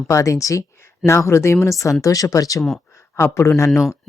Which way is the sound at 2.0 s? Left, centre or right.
Left.